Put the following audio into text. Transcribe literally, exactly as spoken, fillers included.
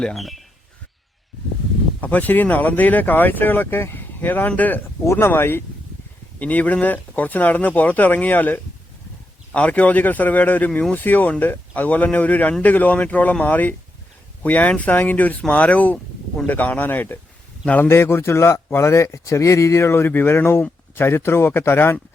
ആണ്. അപ്പോൾ ശരി, നളന്ദയിലെ കാഴ്ചകളൊക്കെ ഏതാണ്ട് പൂർണ്ണമായി. ഇനി ഇവിടുന്ന് കുറച്ച് നടന്ന് പുറത്തിറങ്ങിയാൽ ആർക്കിയോളജിക്കൽ സർവേയുടെ ഒരു മ്യൂസിയം ഉണ്ട്. അതുപോലെ തന്നെ ഒരു രണ്ട് കിലോമീറ്ററോളം മാറി ഹുയാൻ സാങ്ങിന്റെ ഒരു സ്മാരകവും ഉണ്ട് കാണാനായിട്ട്. നളന്ദയെക്കുറിച്ചുള്ള വളരെ ചെറിയ രീതിയിലുള്ള ഒരു വിവരണവും ചരിത്രവും ഒക്കെ തരാൻ.